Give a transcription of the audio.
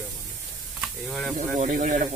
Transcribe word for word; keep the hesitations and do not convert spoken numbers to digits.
ଏଇଭଳିଆ ପୁରା।